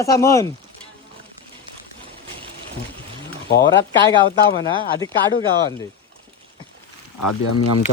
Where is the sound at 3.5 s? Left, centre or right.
Left.